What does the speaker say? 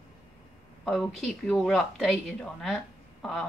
I will keep you all updated on it.